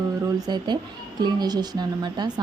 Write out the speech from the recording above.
Roles అయితే clean చేసేసిన అనమాట.